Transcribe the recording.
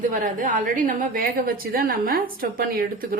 வராது. ஆல்ரெடி நம்ம வேக வச்சு தான் நம்ம ஸ்டப் பண்ணி எடுத்துக்கிறோம்.